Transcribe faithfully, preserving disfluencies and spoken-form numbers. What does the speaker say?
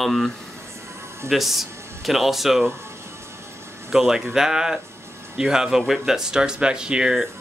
Um, this can also go like that. You have a whip that starts back here.